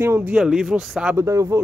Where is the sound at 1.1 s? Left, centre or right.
Right.